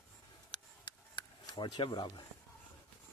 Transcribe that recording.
Forte é brava.